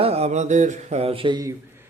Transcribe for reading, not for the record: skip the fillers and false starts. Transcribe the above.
আপনাদের সেই